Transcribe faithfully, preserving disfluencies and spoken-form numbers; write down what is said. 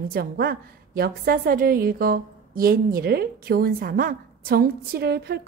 경전과 역사서를 읽어 옛 일을 교훈 삼아 정치를 펼.